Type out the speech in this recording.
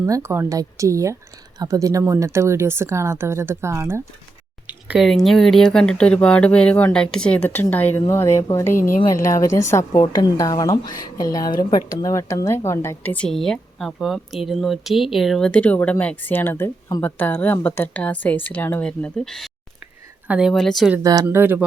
Contact ചെയ്യുക. അപ്പോൾ ഇതിന്റെ മുന്നത്തെ വീഡിയോസ് കാണാത്തവരത് കാണുക. കഴിഞ്ഞ വീഡിയോ കണ്ടിട്ട് ഒരുപാട് പേര് കോണ്ടാക്റ്റ് ചെയ്തിട്ടുണ്ടായിരുന്നു. അതേപോലെ ഇനിയും എല്ലാവരും സപ്പോർട്ട് ഉണ്ടാവണം. എല്ലാവരും പെട്ടെന്ന് പെട്ടെന്ന് കോണ്ടാക്റ്റ് ചെയ്യുക. അപ്പോൾ 270 രൂപയുടെ മാക്സിയാണിത്. 56 58 ആ സൈസിലാണ് വരുന്നത്. അതേപോലെ ചുരിദാറിന്റെ ഒരുപാട്.